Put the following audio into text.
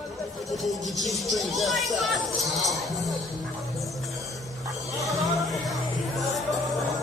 Pull your G-string, that's out.